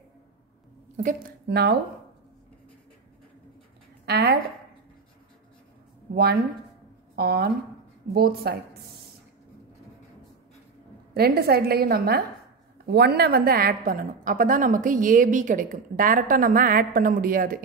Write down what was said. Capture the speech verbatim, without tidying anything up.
Okay, now add one on both sides. ரெண்டு சைட்லையும் நம்ம ஒன்னை வந்து ஆட் பண்ணணும். அப்போ தான் நமக்கு ஏபி கிடைக்கும். டைரெக்டாக நம்ம ஆட் பண்ண முடியாது.